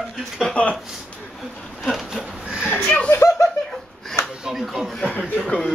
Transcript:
Come.